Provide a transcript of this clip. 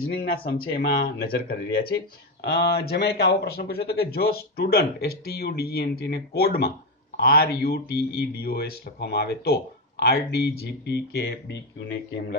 રિઝનિંગના સમ છે એમાં નજર કરી રહ્યા છીએ, જેમાં એક આવો પ્રશ્ન પૂછ્યો હતો કે જો સ્ટુડન્ટ STUDENT ને કોડમાં RUTEDOS લખવામાં આવે તો RD, GP કે BQ ને કેમ?